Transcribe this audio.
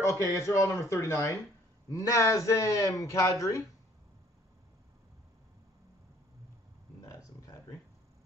Okay, I guess they're all number 39. Nazem Kadri. Nazem Kadri.